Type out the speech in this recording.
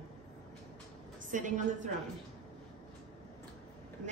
Sitting on the throne.